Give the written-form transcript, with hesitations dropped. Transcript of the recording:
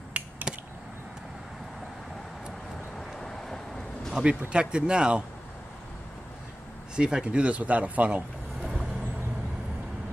I'll be protected now. See if I can do this without a funnel.